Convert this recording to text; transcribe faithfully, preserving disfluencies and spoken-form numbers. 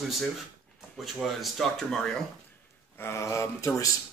Exclusive, which was Doctor Mario. Um, there was